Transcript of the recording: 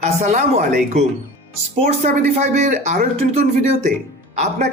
আসসালামু আলাইকুম। স্পোর্টস 75-এর আরও একটি নতুন ভিডিওতে আপনাকে।